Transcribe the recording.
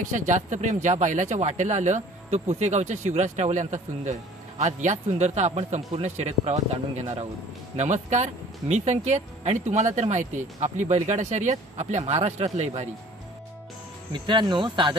पेक्षा जास्त प्रेम ज्या बैलाच्या वाटेला आलं तो पुसेगावच्या शिवराज टावले यांचा सुंदर. आज याच सुंदरचा आपण संपूर्ण शर्यत प्रवास जाणून घेणार आहोत. नमस्कार, मी संकेत आणि तुम्हाला तर माहिती आहे आपली बैलगाडा शर्यत आपल्या महाराष्ट्रात लय भारी. मित्रांनो, साधारण.